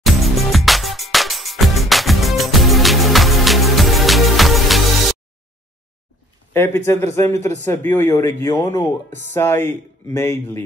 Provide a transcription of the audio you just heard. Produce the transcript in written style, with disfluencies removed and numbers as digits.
Epicentar zemljotresa bio je u regionu Sai Meili.